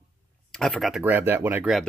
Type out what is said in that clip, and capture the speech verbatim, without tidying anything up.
I forgot to grab that when I grabbed the